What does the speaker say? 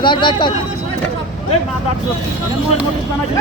রাখ রাখ রাখ।